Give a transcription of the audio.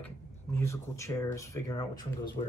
Musical chairs, figuring out which one goes where.